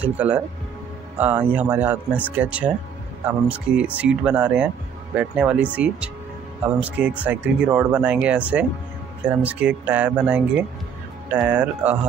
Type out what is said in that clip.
Colour. ये हमारे हाथ में स्केच है। अब हम इसकी सीट बना रहे हैं, बैठने वाली सीट। अब हम इसकी एक साइकिल की रॉड बनाएंगे ऐसे, फिर हम इसकी एक टायर बनाएंगे। टायर।